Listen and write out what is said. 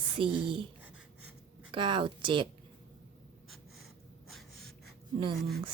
4 9 7 1